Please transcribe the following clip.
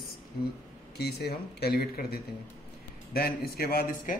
की से हम कैलिब्रेट कर देते हैं। Then इसके बाद इसका।